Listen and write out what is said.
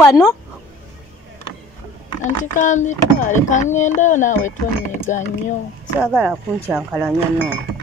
Wano. Anti kambitwale, kangendeyo, naawe tonyiiga nnyo. Saagala kunkyankalanya no.